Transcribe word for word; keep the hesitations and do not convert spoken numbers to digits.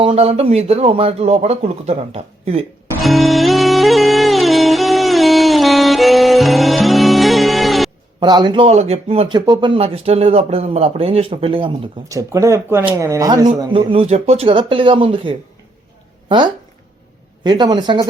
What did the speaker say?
ఉండాలంటే మీ ఇద్దరు రొమాంటిక్ లోపల కులుకుతారంట ఇది. మరి వాళ్ళ ఇంట్లో వాళ్ళకి చెప్పి మరి చెప్పకపోయినా నాకు ఇష్టం లేదు అప్పుడు మరి అప్పుడు ఏం చేసినావు పెళ్లిగా ముందుకు? చెప్పుకుంటే చెప్పుకొని ఇంకా నేనేం ఆ, నువ్వు చేస్తా? నువ్వు- నువ్వు చెప్పొచ్చు కదా పెళ్లిగా ముందుకి. ఆ? ఏంటమ్మా నీ సంగతి?